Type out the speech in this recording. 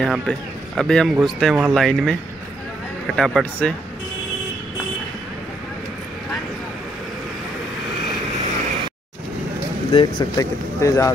यहाँ पे। अभी हम घुसते हैं वहाँ लाइन में फटाफट से। देख सकते हैं कितने ज़्यादा।